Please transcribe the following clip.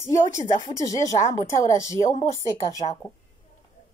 Yeuchidza futi zviye zvaambotaura zviye, omboseka zvako.